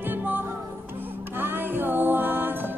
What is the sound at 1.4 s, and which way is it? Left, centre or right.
Music, right.